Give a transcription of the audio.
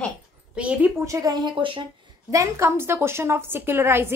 है। तो ये भी पूछे गए हैं question. Then comes the question of secularization.